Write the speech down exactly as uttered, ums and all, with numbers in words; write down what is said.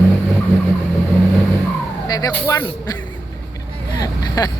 ได้แต่ควัน